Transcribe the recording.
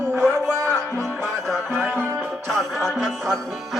หัวว่ามึงมาจากไหน ชาติศาสน์กษัตริย์มึง